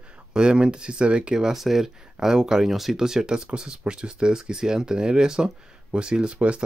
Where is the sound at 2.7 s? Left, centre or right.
Centre.